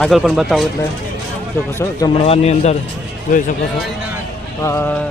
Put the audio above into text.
આગળ પણ બતાવો એટલે શકો છો, જમણવારની અંદર જોઈ શકો છો.